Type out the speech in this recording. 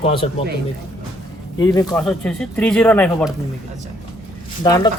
Concept మొత్తం మీకు. ఇది మీకు కాస్ట్ వచ్చేసి 3095 పడుతుంది మీకు. దాంట్లో.